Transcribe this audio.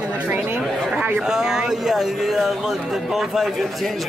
In the training or how you're preparing? Oh, yeah, the both fighters have changed.